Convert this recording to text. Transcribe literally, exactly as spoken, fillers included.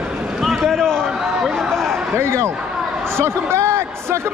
Keep that arm. Bring it back. There you go. Suck him back. Suck him.